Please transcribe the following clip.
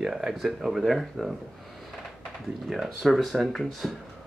Exit over there, the service entrance.